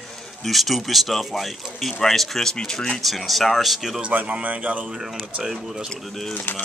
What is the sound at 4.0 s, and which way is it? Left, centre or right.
Speech, right.